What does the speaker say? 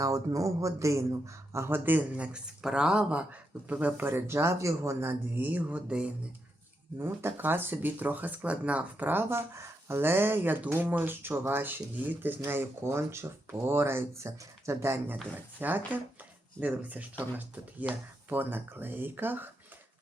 Одну годину, а годинник справа випереджав його на 2 години. Ну, така собі трохи складна вправа, але я думаю, що ваші діти з нею конче впораються. Завдання 20. Дивимося, що в нас тут є по наклейках.